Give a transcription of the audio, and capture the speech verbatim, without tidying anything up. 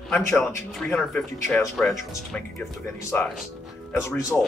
I'm challenging three hundred fifty CHAZ graduates to make a gift of any size. As a result,